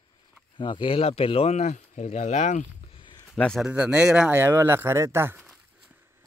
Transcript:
No, aquí es la pelona, el galán, la sardita negra. Allá veo la careta.